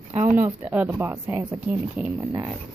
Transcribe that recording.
I don't know if the other box has a candy cane or not.